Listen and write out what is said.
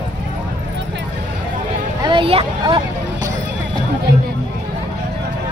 भैया।